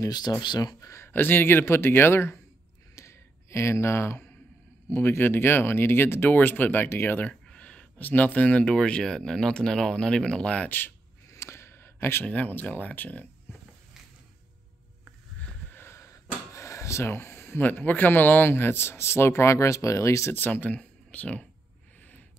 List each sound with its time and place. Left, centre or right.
0.0 s speech: left
0.6 s speech: left
1.1 s speech: left
3.0 s a sound: left
4.8 s speech: left
11.3 s a sound: left
12.3 s speech: centre
15.7 s speech: left
20.3 s speech: left